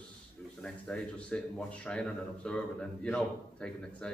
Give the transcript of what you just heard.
It was the next day, just sit and watch training and observe, and then, you know, take it next day.